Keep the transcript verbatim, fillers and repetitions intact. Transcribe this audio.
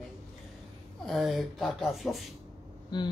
Ae tatafiofi.